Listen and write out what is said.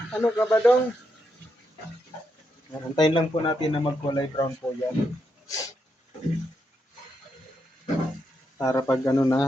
Ano ka ba dong? Yan, antayin lang po natin na magkulay brown po yan. Para pag ano na,